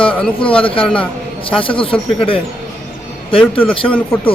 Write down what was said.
ಅನುಕೂಲವಾದ ಕಾರಣ ಶಾಸಕರು ಸ್ವಲ್ಪ ಈ ಕಡೆ ದಯವಿಟ್ಟು ಲಕ್ಷ್ಯವನ್ನು ಕೊಟ್ಟು.